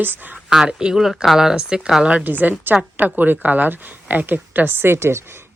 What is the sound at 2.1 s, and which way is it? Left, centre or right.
Speech, right.